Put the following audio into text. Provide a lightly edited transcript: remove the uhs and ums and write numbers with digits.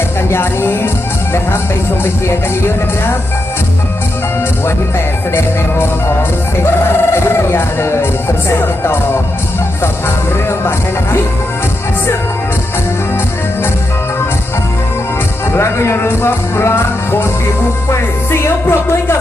กันยานี้นะครับ ไปชมไปเชียร์กันเยอะๆนะครับ วันที่ 8 แสดงในฮอลล์ของเซ็นทรัลอยุธยาเลยสนใจติดต่อสอบถามเรื่องบัตรได้นะครับ และก็อย่าลืมครับร้านโคตีบุฟเฟ่ เสียงปรบมือให้กับ